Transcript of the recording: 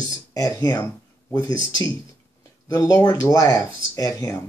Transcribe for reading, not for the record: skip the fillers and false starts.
At him with his teeth. The Lord laughs at him.